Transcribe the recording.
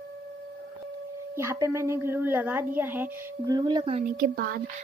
यहाँ पे मैंने ग्लू लगा दिया है। ग्लू लगाने के बाद।